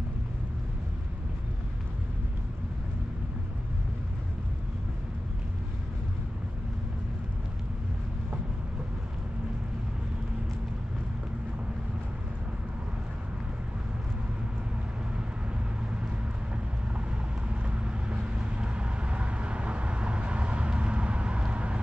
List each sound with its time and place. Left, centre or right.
15.5 s vehicle: right
17.5 s vehicle: right